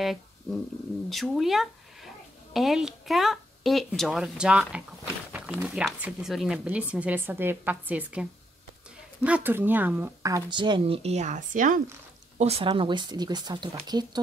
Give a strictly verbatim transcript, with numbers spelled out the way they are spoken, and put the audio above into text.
Giulia, Elka e Giorgia. Ecco qui, quindi grazie tesorine bellissime, siete state pazzesche. Ma torniamo a Jenny e Asia, o saranno questi di quest'altro pacchetto?